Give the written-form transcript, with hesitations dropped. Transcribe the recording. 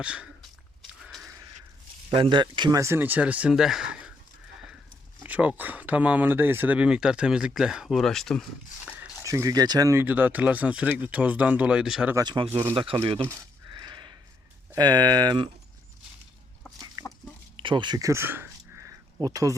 Ben de kümesin içerisinde çok tamamını değilse de bir miktar temizlikle uğraştım. Çünkü geçen videoda hatırlarsan sürekli tozdan dolayı dışarı kaçmak zorunda kalıyordum. Çok şükür o toz